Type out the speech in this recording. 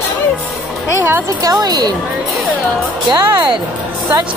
Hey, how's it going? How are you? Good. Such